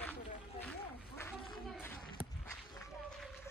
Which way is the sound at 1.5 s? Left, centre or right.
Centre.